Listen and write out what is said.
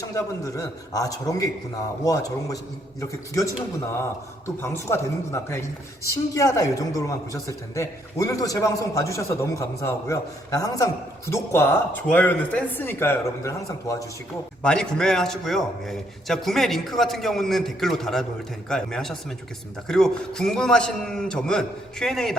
시청자분들은 아, 저런 게 있구나, 우와, 저런 것이 이렇게 구겨지는구나, 또 방수가 되는구나, 그냥 신기하다 이 정도로만 보셨을 텐데 오늘도 제 방송 봐주셔서 너무 감사하고요. 항상 구독과 좋아요는 센스니까요. 여러분들 항상 도와주시고 많이 구매하시고요. 예. 제가 구매 링크 같은 경우는 댓글로 달아놓을 테니까 구매하셨으면 좋겠습니다. 그리고 궁금하신 점은 Q&A.